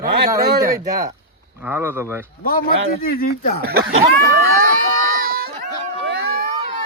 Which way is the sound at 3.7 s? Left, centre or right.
Right.